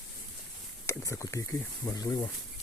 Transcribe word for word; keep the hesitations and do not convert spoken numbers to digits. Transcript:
Так, за копійки, можливо.